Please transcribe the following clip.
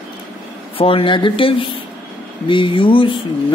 For negatives, we use.